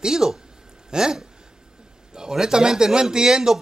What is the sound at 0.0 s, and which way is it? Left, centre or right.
Speech, centre.